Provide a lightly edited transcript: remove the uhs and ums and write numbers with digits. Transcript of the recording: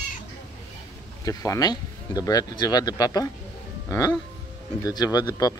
Ce foame? Dă băiatul ceva de papa? A? De ceva de papa?